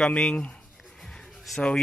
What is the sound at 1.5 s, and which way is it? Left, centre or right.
Speech, centre.